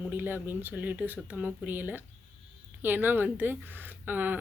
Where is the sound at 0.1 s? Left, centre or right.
Right.